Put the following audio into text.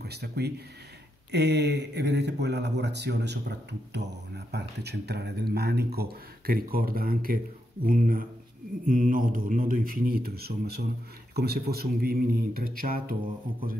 Questa qui, e vedete poi la lavorazione soprattutto nella parte centrale del manico, che ricorda anche un nodo infinito, insomma, è come se fosse un vimini intrecciato o cose.